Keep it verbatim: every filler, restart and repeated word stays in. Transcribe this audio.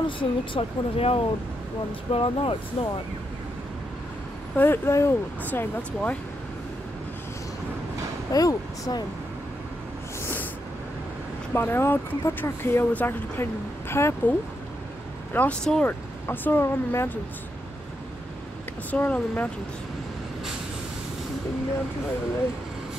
Honestly looks like one of our old ones, but I know it's not. They, they all look the same, that's why. They all look the same. But our old compo truck here was actually painted purple, and I saw it. I saw it on the mountains. I saw it on the mountains. Big mountain over there.